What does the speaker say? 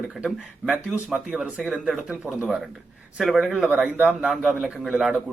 எடுக்கட்டும், மேத்யூஸ் மத்திய வரிசையில் எந்த இடத்தில் பொருந்துவார் என்று. சில வேளைகளில் அவர் 5ஆம் 4ஆம் இலக்கங்களில் ஆடக்கூடிய.